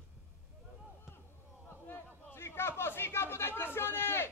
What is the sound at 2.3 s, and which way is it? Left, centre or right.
A man's voice, left.